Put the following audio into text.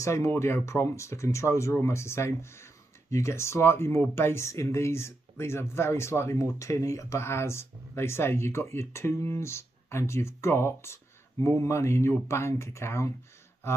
Same audio prompts, the controls are almost the same. You get slightly more bass in these. These are very slightly more tinny, but as they say, you've got your tunes and you've got more money in your bank account.